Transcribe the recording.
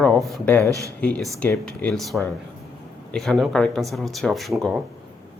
Of dash he escaped elsewhere. এখানেও correct answer হচ্ছে option গ।